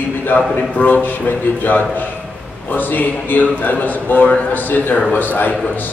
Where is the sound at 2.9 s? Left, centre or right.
Left.